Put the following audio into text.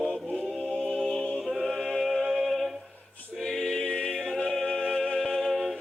Буде, сине.